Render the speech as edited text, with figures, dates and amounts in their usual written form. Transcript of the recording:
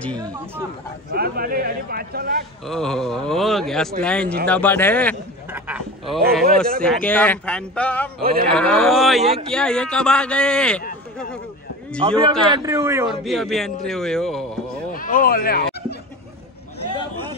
जी। ओहो, gas line जिंदाबाद है। ओहो, सिक्के। फैंटम। ओहो, ये क्या, ये कब आ गए? जियो का एंट्री हुई। अभी अभी एंट्री हुई। ओहो।